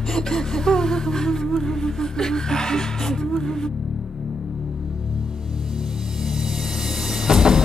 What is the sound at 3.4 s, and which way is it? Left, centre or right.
Music, centre.